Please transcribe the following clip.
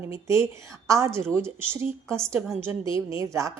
નિમિત્તે આજ રોજ શ્રી કષ્ટભંજન દેવને રાખડી.